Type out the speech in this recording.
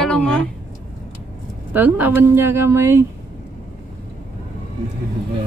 Luôn á. Tưởng tao binh Yagami.